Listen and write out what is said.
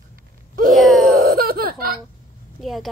Yeah. Yeah.